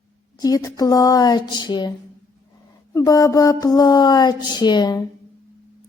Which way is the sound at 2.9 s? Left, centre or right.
Centre.